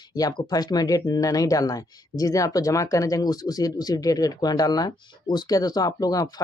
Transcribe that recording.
ये आपको फर्स्ट में डेट नहीं डालना है, जिस दिन आप लोग जमा करने जाएंगे उसी डेट को यहाँ डालना है। उसके दोस्तों आप लोग यहाँ।